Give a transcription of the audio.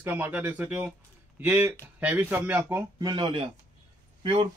इसका मार्का देख सकते हो, ये हैवी स्टफ में आपको मिलने वाली है। प्योर।